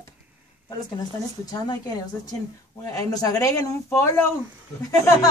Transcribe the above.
Todos los que nos están escuchando, hay que nos echen, nos agreguen un follow. Sí.